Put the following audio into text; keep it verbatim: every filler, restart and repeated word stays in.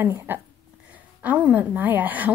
I, I want my, I